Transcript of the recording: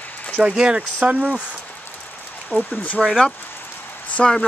Gigantic sunroof. Opens right up. Sorry, I'm